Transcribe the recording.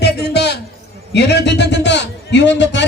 ಎರಡದಿಂದ ಈ ಒಂದು ಕಾರ್ಯ.